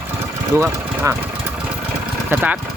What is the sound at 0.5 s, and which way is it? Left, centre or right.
Speech, right.